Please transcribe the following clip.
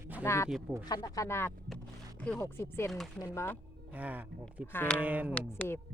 ขนาด วิธีปลูก ขนาดคือ 60 เซนแม่นบ่ 60 เซน 60